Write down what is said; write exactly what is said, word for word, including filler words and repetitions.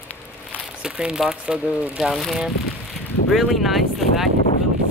Supreme box logo down here. Really nice. The back is really